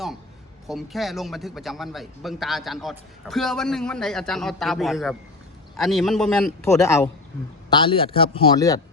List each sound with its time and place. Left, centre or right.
0.7 s a man's voice: centre